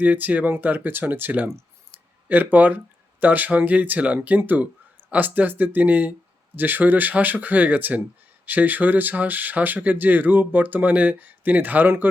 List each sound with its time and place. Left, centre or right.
0.0 s speech: right